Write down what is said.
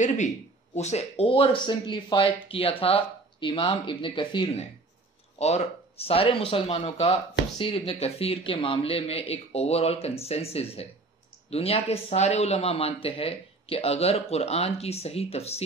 फिर भी उसे ओवर सिंप्लीफाई किया था इमाम इब्न कसीर ने, और सारे मुसलमानों का तफसीर इब्न कसीर के मामले में एक ओवरऑल कंसेंसस है। दुनिया के सारे उलमा मानते हैं कि अगर कुरान की सही तफसीर।